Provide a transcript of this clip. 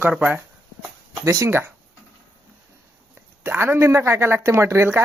कर पाय देशील का? आणून देईन ना. काय काय लागते मटेरियल काय?